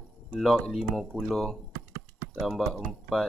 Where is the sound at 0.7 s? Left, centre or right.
Centre.